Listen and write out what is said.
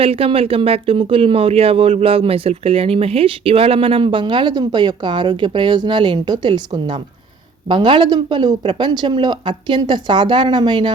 Welcome back to Mukul Maurya world blog. Myself Kalyani Mahesh. ఇవాళ మనం బంగాళదుంప యొక్క ఆరోగ్య ప్రయోజనాలు ఏంటో తెలుసుకుందాం. బంగాళదుంపలు ప్రపంచంలో అత్యంత సాధారణమైన